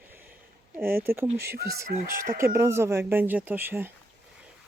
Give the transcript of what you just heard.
Tylko musi wyschnąć. Takie brązowe jak będzie, to się